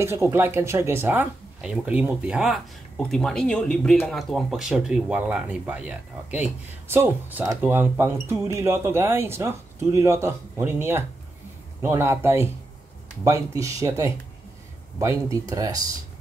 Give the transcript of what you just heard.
Ko like and share guys ha. Ayaw mo kalimot diha. Ug timan ninyo, libre lang ato ang pag-share diri, wala ni bayad. Okay. So, sa ato ang pang 2D Lotto guys, no? 2D Lotto. Morning niya. No, natay 27, 23.